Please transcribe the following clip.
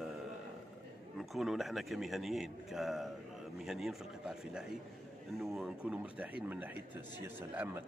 نكونوا نحن كمهنيين في القطاع الفلاحي انه نكونوا مرتاحين من ناحية السياسة العامة.